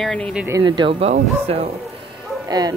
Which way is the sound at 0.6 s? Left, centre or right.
Right.